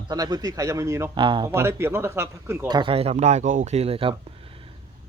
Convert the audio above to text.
ถ้าในพื้นที่ใครยังไม่มีเนาะผมว่าได้เปรียบเนาะถ้าขึ้นก่อน ถ้าใครทำได้ก็โอเคเลยครับ